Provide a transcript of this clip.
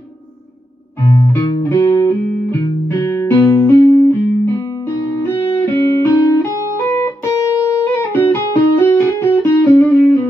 (no speech)